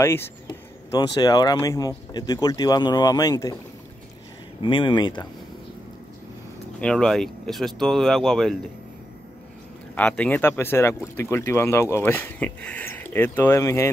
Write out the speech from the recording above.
País. Entonces ahora mismo estoy cultivando nuevamente mi mimita. Míralo ahí, eso es todo de agua verde. Hasta en esta pecera estoy cultivando agua verde. Esto es, mi gente.